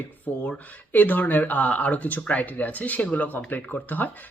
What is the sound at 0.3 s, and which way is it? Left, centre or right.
Speech, left.